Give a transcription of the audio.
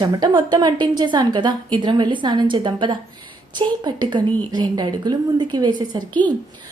చెమట మొత్తం అంటించేశాను కదా, ఇద్దరం వెళ్ళి స్నానం చేద్దాం పదా. చేయి పట్టుకొని 2 అడుగులు ముందుకి వేసేసరికి.